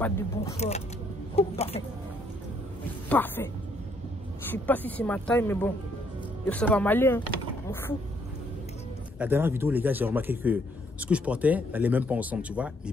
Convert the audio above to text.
Pas de bon choix. Oh, parfait. Parfait. Je sais pas si c'est ma taille, mais bon. Ça va m'aller, hein. M'en fous. La dernière vidéo, les gars, j'ai remarqué que ce que je portais n'allait même pas ensemble, tu vois. Mais